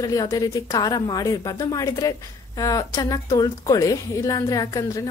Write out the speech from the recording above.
ಯಾವುದೇ ರೀತಿ ಖಾರ ಮಾಡಿರಬಾರ್ದು. ಮಾಡಿದರೆ ಚೆನ್ನಾಗಿ ತೊಳೆದ್ಕೊಳ್ಳಿ, ಇಲ್ಲಾಂದರೆ ಯಾಕಂದರೆ.